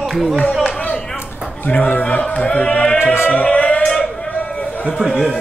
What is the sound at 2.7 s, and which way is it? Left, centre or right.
Music, left.